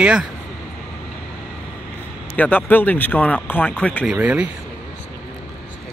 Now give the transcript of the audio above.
Here. Yeah, that building's gone up quite quickly, really.